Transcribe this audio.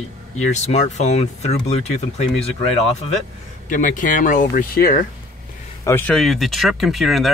Your smartphone through Bluetooth and play music right off of it. Get my camera over here. I'll show you the trip computer in there.